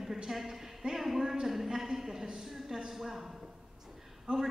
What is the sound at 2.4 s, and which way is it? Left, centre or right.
Speech, centre.